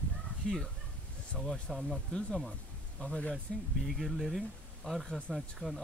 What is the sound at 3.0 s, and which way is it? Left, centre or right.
Speech, left.